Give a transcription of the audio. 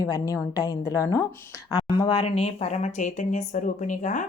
ఇవన్నీ ఉంటాయి ఇందులోనూ. అమ్మవారిని పరమ చైతన్య స్వరూపిణిగా.